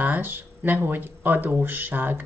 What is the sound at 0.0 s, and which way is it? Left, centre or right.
Speech, right.